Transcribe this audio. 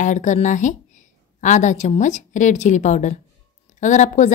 Add करना है आधा चम्मच red chilli powder. अगर आपको।